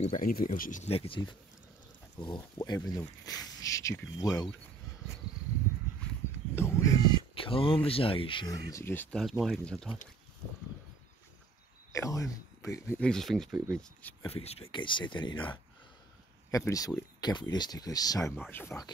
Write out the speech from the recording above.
About anything else that's negative or whatever in the stupid world. All them conversations, it just does my head in sometimes. These things people, everything gets said, doesn't it, you know. You have to be sort of careful what you listen to because there's so much fucking.